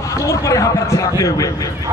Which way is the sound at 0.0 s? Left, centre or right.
Left.